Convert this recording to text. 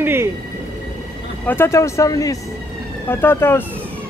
I thought that was 70. I thought that was.